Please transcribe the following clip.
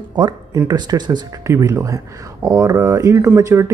और interest rate sensitivity भी लो है। और yield to maturity.